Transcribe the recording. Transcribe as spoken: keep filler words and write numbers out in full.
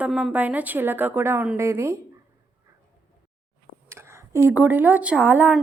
స్తంభం పైన చిలక కూడా ఉండేది. ఈ గుడిలో చాలా.